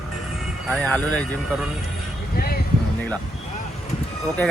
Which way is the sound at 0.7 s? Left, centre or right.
Centre.